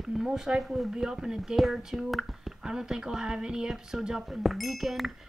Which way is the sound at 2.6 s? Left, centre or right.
Centre.